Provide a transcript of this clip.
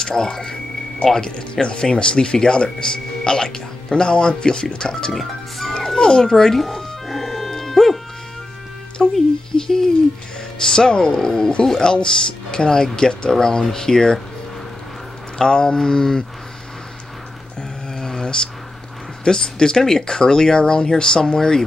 Strong. Oh, I get it. You're the famous Leafy Gatherers. I like ya. From now on, feel free to talk to me. Alrighty. Woo! So, who else can I get around here? There's gonna be a Kirlia around here somewhere,